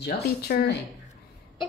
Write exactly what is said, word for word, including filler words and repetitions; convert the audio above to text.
Just Teacher. Snake.